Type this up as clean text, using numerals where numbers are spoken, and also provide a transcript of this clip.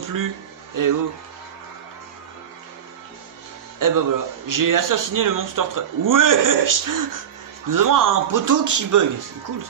Plus. Eh oh. Eh ben voilà, j'ai assassiné le Monster Truck. Ouais. Nous avons un poteau qui bug, c'est cool.